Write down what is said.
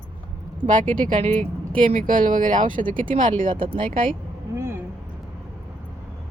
बाकी ठिकाणी केमिकल वगैरे औषधं किती मारली जातात, नाही काही? हम्म.